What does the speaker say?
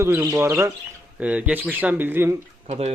Duydum bu arada. Geçmişten bildiğim kadarıyla.